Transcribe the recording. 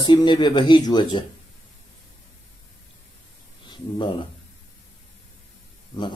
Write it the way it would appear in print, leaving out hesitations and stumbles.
نەبێ بە هیچ وەجە. بەڵێ.